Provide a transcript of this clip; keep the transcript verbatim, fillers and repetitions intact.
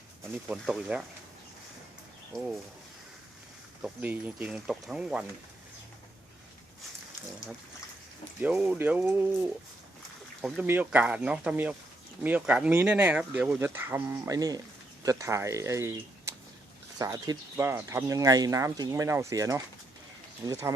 วันนี้ฝนตกอีกแล้ว โอ้ ตกดีจริงๆ ตกทั้งวัน นะครับ เดี๋ยวเดี๋ยว ผมจะมีโอกาสเนาะถ้ามีมีโอกาสมีแน่ๆครับ เดี๋ยวผมจะทำไอ้นี่จะถ่ายไอ้ สาธิตว่าทำยังไงน้ำจึงไม่เน่าเสียเนาะ ผมจะทำ